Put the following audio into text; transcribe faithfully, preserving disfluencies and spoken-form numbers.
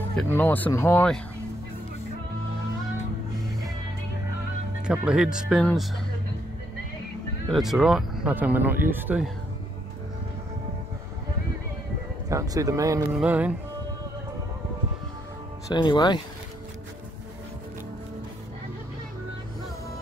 Getting nice and high. A couple of head spins, but it's alright, nothing we're not used to. Can't see the man in the moon. So anyway,